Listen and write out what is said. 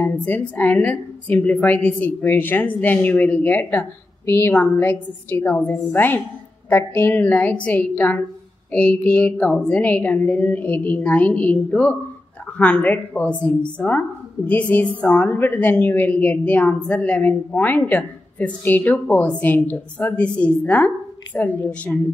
Cancels and simplify these equations, then you will get P 1,60,000 by 13,88,889 into 100%. So this is solved, then you will get the answer 11.52%. So this is the solution.